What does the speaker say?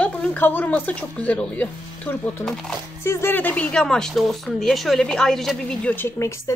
Bunun kavurması çok güzel oluyor. Turp otunun. Sizlere de bilgi amaçlı olsun diye şöyle bir ayrıca bir video çekmek istedim.